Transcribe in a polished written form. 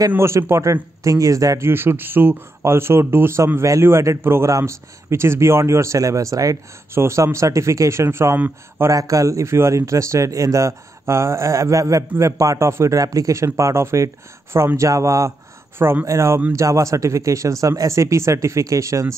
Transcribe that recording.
Second most important thing is that you should also do some value added programs which is beyond your syllabus, right? So some certification from Oracle if you are interested in the web part of it or application part of it, from Java, from Java certification, some SAP certifications.